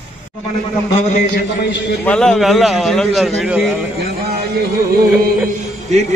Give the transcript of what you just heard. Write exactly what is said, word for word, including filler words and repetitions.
మళ్ళా మళ్ళా మళ్ళా వీడియో.